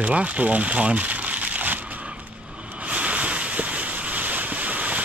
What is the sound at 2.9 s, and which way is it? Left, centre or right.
Ocean, right.